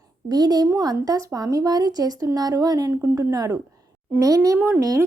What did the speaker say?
వీడేమో అంతా స్వామివారే చేస్తున్నారు అని అనుకుంటున్నాడు. నేనేమో నేను.